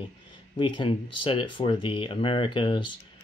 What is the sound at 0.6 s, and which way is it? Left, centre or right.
Speech, left.